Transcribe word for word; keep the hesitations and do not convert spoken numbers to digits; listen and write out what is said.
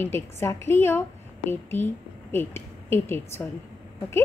Exactly your eighty-eight, eight eight, sorry. Okay.